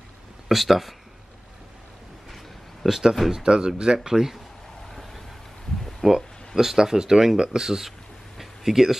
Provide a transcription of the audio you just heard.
This stuff does exactly what this stuff is doing, but this is, if you get this